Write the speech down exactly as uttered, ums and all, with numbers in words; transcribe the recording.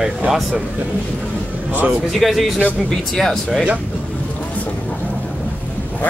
Awesome. Because you guys are using Open B T S, right? Yeah. Awesome. All